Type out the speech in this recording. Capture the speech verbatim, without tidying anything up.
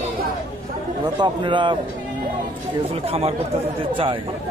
এবার তো আপনারা কেউ যদি খামার করতে যদি চায়।